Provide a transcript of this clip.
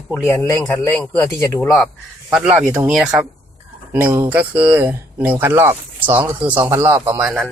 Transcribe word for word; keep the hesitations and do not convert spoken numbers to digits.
ผู้เรียนเร่งคันเร่งเพื่อที่จะดูรอบ วัดรอบอยู่ตรงนี้นะครับ หนึ่งก็คือหนึ่งพันรอบสองก็คือสองพันรอบประมาณนั้น